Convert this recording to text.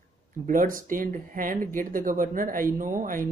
Blood-stained hand, get the governor. I know.